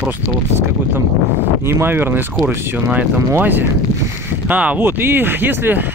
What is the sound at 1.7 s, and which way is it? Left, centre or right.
Speech, right.